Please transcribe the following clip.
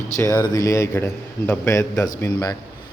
Chair दिली आहे इकडे, डब्बे आहेत, डस्टबिन बॅग.